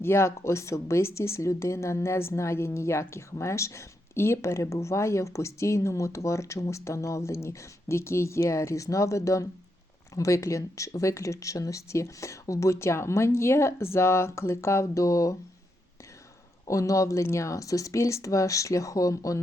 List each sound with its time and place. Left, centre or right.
0.0 s speech: left
16.6 s speech: left